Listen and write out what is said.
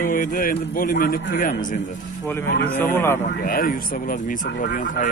Uyda endi более-менее qilganmiz endi. Более-менее yursa bo'ladi. Ya, yursa bo'ladi, minsa bo'ladigan.